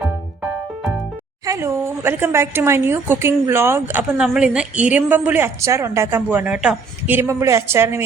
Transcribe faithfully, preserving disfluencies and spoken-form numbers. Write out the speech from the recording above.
Hello, welcome back to my new cooking vlog. അപ്പം നമ്മളിന്ന് ഇരുമ്പമ്പുളി അച്ചാർ ഉണ്ടാക്കാൻ പോവാണ് കേട്ടോ. ഇരുമ്പമ്പുളി അച്ചാറിന്.